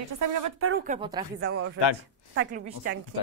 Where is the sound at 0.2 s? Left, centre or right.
Right.